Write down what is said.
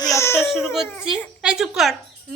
ব্লগটা শুরু করছি। এই চুপ কর।